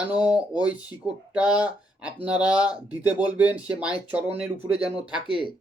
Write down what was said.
ওই শিকড়টা আপনারা দিতে বলবেন, সে মায়ের চরণের উপরে যেন থাকে।